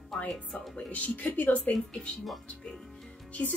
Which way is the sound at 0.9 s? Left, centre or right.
Left.